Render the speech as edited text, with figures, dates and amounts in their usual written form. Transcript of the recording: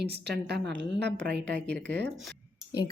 இன்ஸ்டண்ட்டாக நல்லா பிரைட் ஆக்கியிருக்கு. என்.